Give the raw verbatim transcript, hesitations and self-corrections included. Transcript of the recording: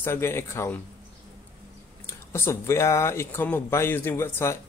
Instagram account. Also via e-commerce by using website.